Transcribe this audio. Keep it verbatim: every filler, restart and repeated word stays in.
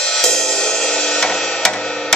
(no speech)